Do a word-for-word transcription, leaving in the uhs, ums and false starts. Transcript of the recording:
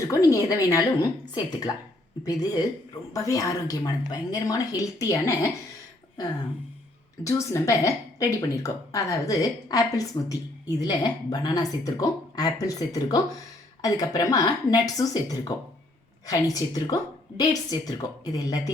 இருக்கும். நீங்கள் எதை வேணாலும் சேர்த்துக்கலாம். இப்போ இது ரொம்பவே ஆரோக்கியமானது, பயங்கரமான ஹெல்த்தியான ஜூஸ் நம்ம ரெடி பண்ணியிருக்கோம். அதாவது ஆப்பிள் ஸ்மூத்தி. இதில் பனானா சேர்த்துருக்கோம், ஆப்பிள் சேர்த்துருக்கோம், அதுக்கப்புறமா நட்ஸும் சேர்த்துருக்கோம், ஹனி சேர்த்துருக்கோம், டேட்ஸ் சேர்த்துருக்கோம். இது எல்லாத்தையும்.